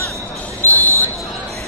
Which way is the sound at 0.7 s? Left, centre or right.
Left.